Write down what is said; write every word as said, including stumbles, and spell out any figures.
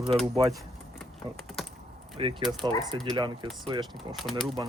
Вже рубати, які залишилися ділянки з соняшником, що не рубано.